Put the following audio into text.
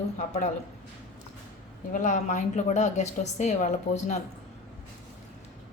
అప్పడాలు. ఇవాళ మా ఇంట్లో కూడా గెస్ట్ వస్తే వాళ్ళ భోజనాలు.